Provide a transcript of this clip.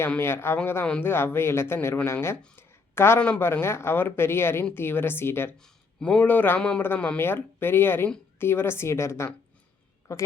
அம்மையார் அவங்க தான் வந்து அவ்வை இல்லத்தை நிறுவனாங்க. காரணம் பாருங்கள், அவர் பெரியாரின் தீவிர சீடர். மூவலூர் ராமாமிர்தம் அம்மையார் பெரியாரின் தீவிர சீடர் தான். ஓகே.